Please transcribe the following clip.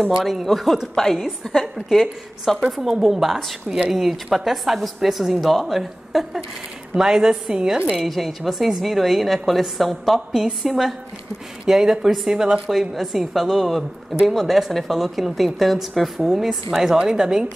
Mora em outro país, né? Porque só perfumão bombástico e aí, tipo, até sabe os preços em dólar. Mas assim, amei, gente. Vocês viram aí, né? Coleção topíssima. E ainda por cima ela foi, assim, falou, bem modesta, né? Falou que não tem tantos perfumes, mas olha, ainda bem.